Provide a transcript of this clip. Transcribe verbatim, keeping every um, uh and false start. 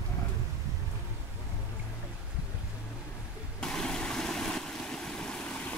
(no speech)